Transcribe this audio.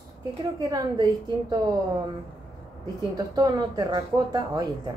Que creo que eran de distintos tonos, terracota. Ay, el